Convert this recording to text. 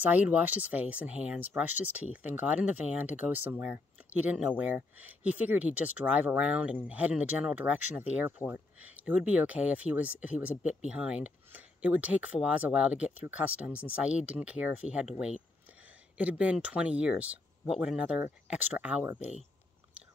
Saeed washed his face and hands, brushed his teeth, and got in the van to go somewhere. He didn't know where. He figured he'd just drive around and head in the general direction of the airport. It would be okay if he was a bit behind. It would take Fawaz a while to get through customs, and Saeed didn't care if he had to wait. It had been 20 years. What would another extra hour be?